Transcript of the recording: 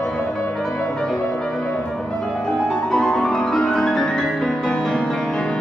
(no speech)